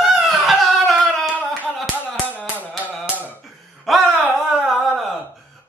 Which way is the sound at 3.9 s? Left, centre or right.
Centre.